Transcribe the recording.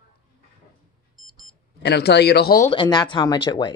And it'll tell you to hold, and that's how much it weighs.